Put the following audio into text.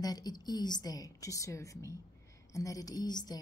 That it is there to serve me, and that it is there.